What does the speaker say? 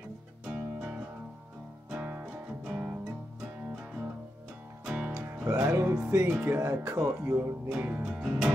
I don't think I caught your name.